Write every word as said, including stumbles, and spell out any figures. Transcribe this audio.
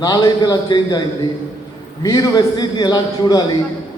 నా లైఫ్ ఎలా చేంజ్ అయింది, మీరు వెస్టీజ్ని ఎలా చూడాలి.